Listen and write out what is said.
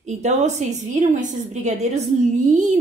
Então, vocês viram esses brigadeiros lindos?